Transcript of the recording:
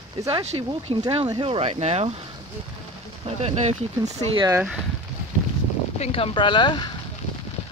Is actually walking down the hill right now. I don't know if you can see a pink umbrella.